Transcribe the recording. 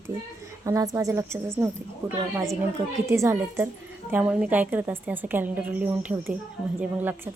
आणि आज माझ्या लक्षातच नव्हतं की गुरुवार माझे नेमकं किती झाले, तर त्यामुळे मी काय करत असते, असं कॅलेंडरवर लिहून ठेवते, म्हणजे मग लक्षात.